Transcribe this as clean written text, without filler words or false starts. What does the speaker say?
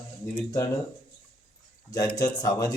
निमित्तानं ज्यांच्यात सामाजिक.